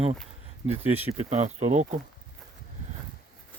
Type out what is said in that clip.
2015 року.